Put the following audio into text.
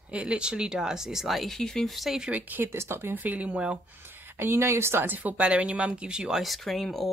It literally does. It's like if you've been, say if you're a kid that's not been feeling well and you know you're starting to feel better and your mum gives you ice cream or